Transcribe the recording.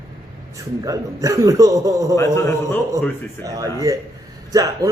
춘갈 농장으로 만천에서도 볼 수 있습니다. 아, 예. 자, 오늘.